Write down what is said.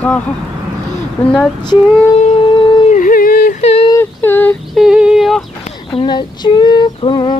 La nature, la nature.